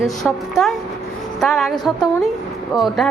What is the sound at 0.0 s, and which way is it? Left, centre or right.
A woman's voice, centre.